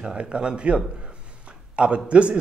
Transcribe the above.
Sicherheit garantiert. Aber das ist